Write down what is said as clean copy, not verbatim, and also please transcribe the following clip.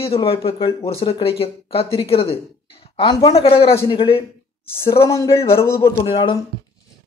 தொழில் வாய்ப்புகள் ஒரு சிலர் கிடைக்க காத்திருக்கிறது. அன்பான கடகராசினிகளே, சிரமங்கள் வருவது போல் தோன்றினாலும்